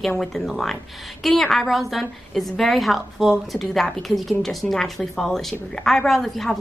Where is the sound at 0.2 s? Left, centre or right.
Centre.